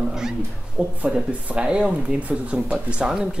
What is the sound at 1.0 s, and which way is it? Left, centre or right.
Speech, centre.